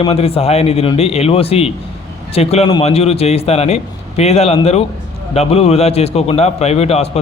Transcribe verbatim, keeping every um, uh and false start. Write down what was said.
ముఖ్యమంత్రి సహాయ నిధి నుండి ఎల్ఓసి చెక్కులను మంజూరు చేయిస్తానని, పేదలందరూ డబ్బులు వృధా చేసుకోకుండా ప్రైవేటు ఆసుపత్రి.